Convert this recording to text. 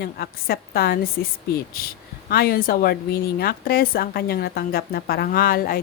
Acceptance speech. Ayon sa award-winning actress, ang kanyang natanggap na parangal ay